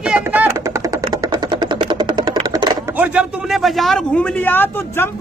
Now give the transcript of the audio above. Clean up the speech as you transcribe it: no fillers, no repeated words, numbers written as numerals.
के अंदर। और जब तुमने बाजार घूम लिया तो जंप।